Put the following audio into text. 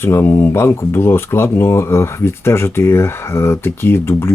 Банку було складно відстежити такі дублюючі.